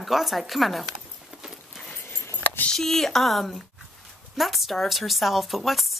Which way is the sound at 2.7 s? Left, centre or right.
Centre.